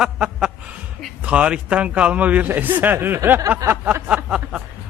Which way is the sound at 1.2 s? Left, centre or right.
Centre.